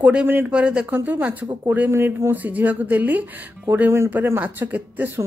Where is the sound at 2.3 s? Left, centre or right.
Right.